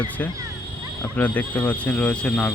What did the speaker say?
আপনারা দেখতে পাচ্ছেন রয়েছে।